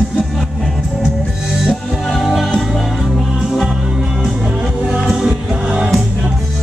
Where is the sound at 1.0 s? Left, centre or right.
Centre.